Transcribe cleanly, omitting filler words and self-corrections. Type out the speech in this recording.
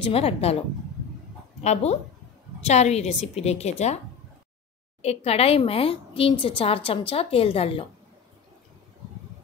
में रख डालो। अब चारवीं रेसिपी देखे जा। एक कढ़ाई में 3 से 4 चमचा तेल डाल लो।